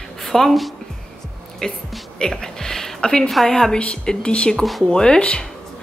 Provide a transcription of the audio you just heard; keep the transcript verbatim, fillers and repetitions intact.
Form ist egal. Auf jeden Fall habe ich die hier geholt.